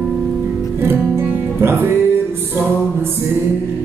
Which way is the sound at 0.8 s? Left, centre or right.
Right.